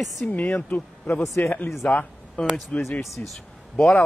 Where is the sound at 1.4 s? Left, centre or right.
Left.